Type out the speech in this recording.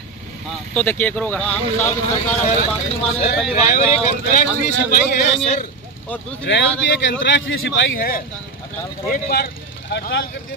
हाँ। तो देखिए करोगा। हम सरकार हमारी बात नहीं माने, पहली बात एक अंतर्राष्ट्रीय सिपाही है सर, और दूसरी ड्राइवर भी एक अंतर्राष्ट्रीय सिपाही है। एक बार हड़ताल कर।